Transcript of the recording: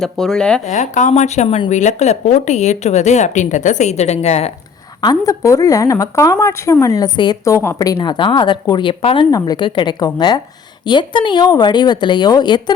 இந்த பொருளை காமாட்சி அம்மன் விளக்கில் போட்டு ஏற்றுவது அப்படின்றத செய்திடுங்க. அந்த பொருளை நம்ம காமாட்சி அம்மனில் சேர்த்தோம் அப்படின்னா தான் அதற்குரிய பலன் நம்மளுக்கு கிடைக்குங்க. எத்தனையோ வடிவத்திலேயோ எத்தனை.